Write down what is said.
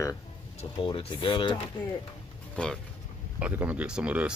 To hold it together. Stop it. But I think I'm gonna get some of this.